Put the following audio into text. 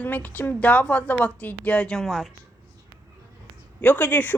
Bilmek için daha fazla vakti ihtiyacım var. Yok edin şu.